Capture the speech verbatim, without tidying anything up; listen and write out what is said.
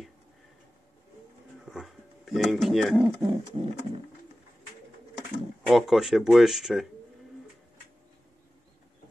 O, pięknie. Oko się błyszczy.